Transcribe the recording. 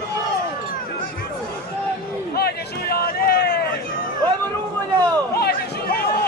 Ajde Žujane! Ajmo Rumunjo! Ajde Žujo!